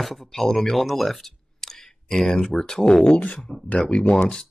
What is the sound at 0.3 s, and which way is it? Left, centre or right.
Speech, centre.